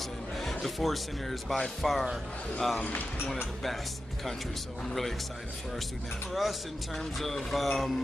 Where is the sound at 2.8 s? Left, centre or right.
Left.